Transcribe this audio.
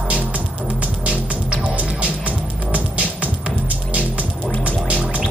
(no speech)